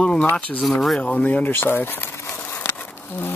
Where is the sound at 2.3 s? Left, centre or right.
Left.